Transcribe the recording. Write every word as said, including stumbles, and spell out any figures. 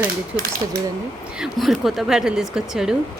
చూపిస్తా చూడండి, మూడు కొత్త బ్యాటరీలు తీసుకొచ్చాడు.